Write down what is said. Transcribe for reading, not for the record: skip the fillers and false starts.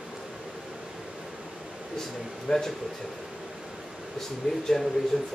This is the magic potato. It's new generation.